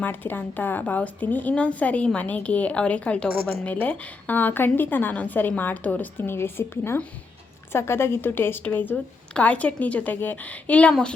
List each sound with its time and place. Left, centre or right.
0.0 s a woman's voice: left